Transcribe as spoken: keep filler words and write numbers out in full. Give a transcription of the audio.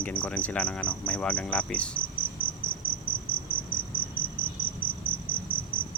Bigyan ko rin sila ng ano, mahiwagang lapis.